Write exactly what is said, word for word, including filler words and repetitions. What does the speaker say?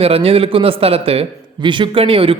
നിറഞ്ഞു നിൽക്കുന്ന സ്ഥലത്ത് വിഷുക്കണി.